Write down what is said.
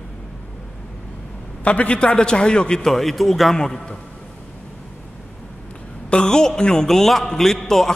Tapi kito ado cahayo kito, itu ugamo kito. Teruknyo gelak gelito.